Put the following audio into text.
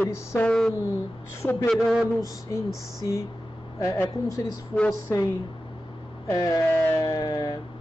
Eles são soberanos em si, é como se eles fossem.